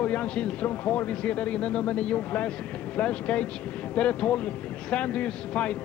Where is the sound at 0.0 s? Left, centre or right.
Left.